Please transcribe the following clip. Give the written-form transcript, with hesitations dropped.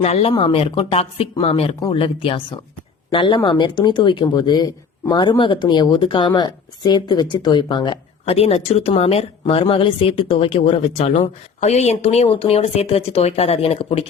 நல்ல மாமியாருக்கும் டாக்ஸிக் மாமியாருக்கும் உள்ள வித்தியாசம். நல்ல மாமியார் துணி துவைக்கும் போது மருமக துணியை ஒதுக்காம சேர்த்து வச்சு துவைப்பாங்க. அதே நச்சுறுத்து மாமியார் மருமகளை சேர்த்து துவைக்க ஊற வச்சாலும், ஐயோ என் துணியை உன் துணியோட சேர்த்து வச்சு துவைக்காத, அது எனக்கு பிடிக்கல.